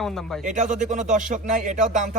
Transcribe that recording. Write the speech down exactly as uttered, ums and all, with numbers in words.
কেমন দাম ভাই? এটাও যদি কোনো দর্শক নাই, এটাও দাম।